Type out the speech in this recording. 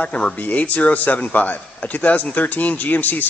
Number B8075, a 2013 GMC.